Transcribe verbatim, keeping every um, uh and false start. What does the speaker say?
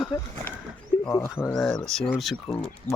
వాహనగాయలు చివరి చిక్కుళ్ళు.